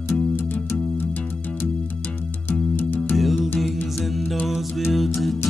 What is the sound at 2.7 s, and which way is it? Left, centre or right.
Music, left.